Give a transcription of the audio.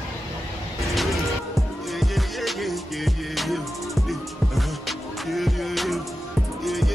Yeah.